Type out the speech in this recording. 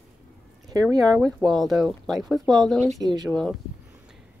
Here we are with Waldo. Life with Waldo as usual.